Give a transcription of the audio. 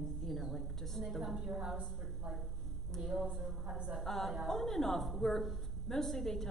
You know, like just And they come to your house for like meals, or how does that play out? On and off. We're mostly they tell.